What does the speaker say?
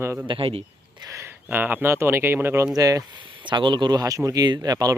দেখাই দিই। আপনারা তো অনেকেই মনে করেন যে ছাগল, গরু, হাঁস, মুরগি পালন।